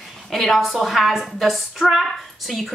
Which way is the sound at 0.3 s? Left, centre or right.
Centre.